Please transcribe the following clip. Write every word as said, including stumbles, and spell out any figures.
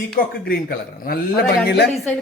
Peacock green കളറാണ്. നല്ല ഭംഗിയുള്ള ഡിസൈൻ.